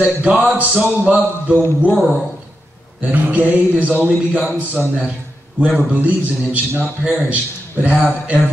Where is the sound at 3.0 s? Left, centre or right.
Right.